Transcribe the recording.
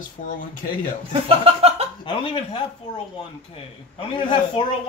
His 401k yet. What the fuck? I don't even have 401k. I don't even have 401.